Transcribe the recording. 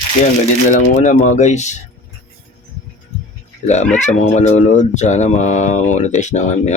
Kaya hanggang dito na lang muna mga guys. Salamat sa mga manonood. Sana ma-monetize na kami.